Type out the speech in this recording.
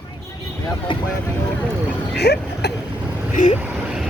Kaya papayat lolo.